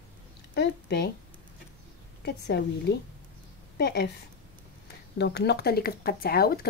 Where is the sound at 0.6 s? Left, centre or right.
Left.